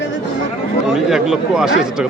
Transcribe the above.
উনি 1,80,000 টাকা।